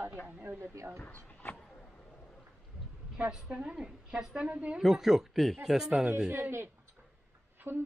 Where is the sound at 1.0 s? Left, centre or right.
Left.